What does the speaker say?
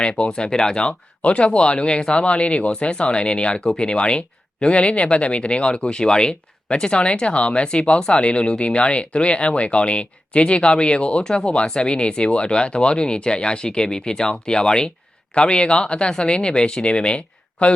တဲ့ပုံစံဖြစ်တာကြောင့် Old Trafford ဟာလူငယ်ကစားသမားလေးတွေကိုဆွဲဆောင်နိုင်တဲ့နေရာတစ်ခုဖြစ်နေပါတယ်။လူငယ်လေးတွေနဲ့ပတ်သက်ပြီးသတင်းကောင်းတစ်ခုရှိပါတယ်။မန်ချက်စတာယူနိုက်တက်ဟာမက်ဆီပေါက်စလေးလို့လူသိများတဲ့သူတို့ရဲ့အံ့ဖွယ်ကောင်းလင်းဂျေဂျေဂါဘရီယယ်ကို Old Trafford မှာဆက်ပြီးနေစေဖို့အတွက်သဘောတူညီချက်ရရှိခဲ့ပြီဖြစ်ကြောင်းသိရပါတယ်။ဂါဘရီယယ်ကအသက်14နှစ်ပဲရှိနေပေမဲ့ခေါ်